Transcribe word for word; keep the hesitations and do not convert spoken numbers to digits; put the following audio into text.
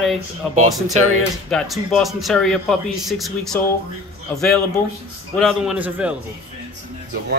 A Boston Terrier. Got two Boston Terrier puppies, six weeks old, available. What other one is available? The one.